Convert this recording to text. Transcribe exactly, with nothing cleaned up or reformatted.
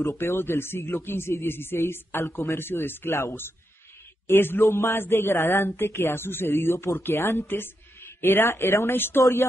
Europeos del siglo quince y dieciséis al comercio de esclavos. Es lo más degradante que ha sucedido, porque antes era, era una historia.